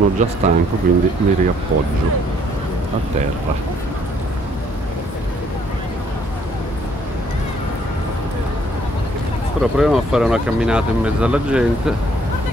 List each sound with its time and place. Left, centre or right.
0.0 s speech: right
9.8 s speech: centre